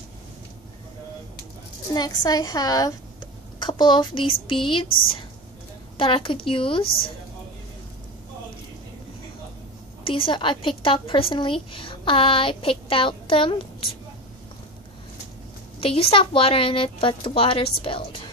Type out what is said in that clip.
Next, I have a couple of these beads that I could use. These are I picked out personally. I picked out them. They used to have water in it, but the water spilled.